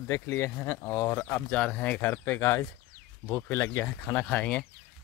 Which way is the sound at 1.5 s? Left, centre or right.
Centre.